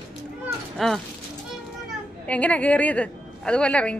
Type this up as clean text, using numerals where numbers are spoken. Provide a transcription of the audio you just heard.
ആ, എങ്ങനെ കേറിയത് അതുപോലെ ഇറങ്ങി.